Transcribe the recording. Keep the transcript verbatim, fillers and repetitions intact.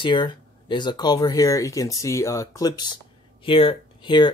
Here, there's a cover here. You can see uh, clips here, here.